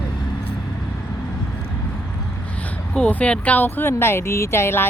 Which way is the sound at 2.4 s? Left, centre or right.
Centre.